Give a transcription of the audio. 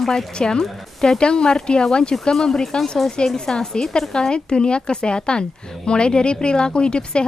Jam, Dadang Mardiawan juga memberikan sosialisasi terkait dunia kesehatan, mulai dari perilaku hidup sehat.